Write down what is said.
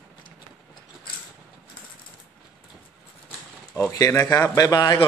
โอเคนะครับ บ๊ายบายก่อน.